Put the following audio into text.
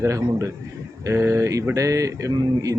ആഗ്രഹമുണ്ട്. ഇവിടെ.